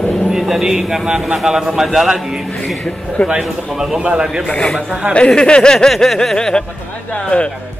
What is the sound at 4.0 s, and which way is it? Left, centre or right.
Speech, centre.